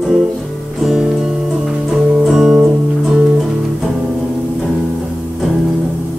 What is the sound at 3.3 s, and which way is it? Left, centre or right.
Music, centre.